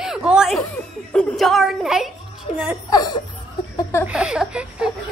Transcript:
What darnation.